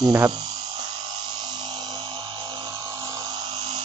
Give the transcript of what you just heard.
นี่นะครับ